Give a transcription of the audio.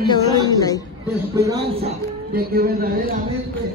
De esperanza de que verdaderamente.